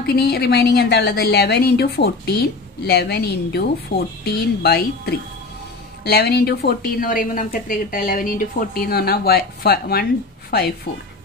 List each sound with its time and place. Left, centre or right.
0.0 s a woman's voice: left